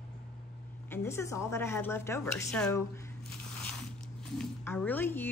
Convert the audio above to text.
And this is all that I had left over. So I really